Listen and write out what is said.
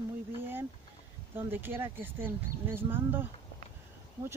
Muy bien, donde quiera que estén. Les mando muchos.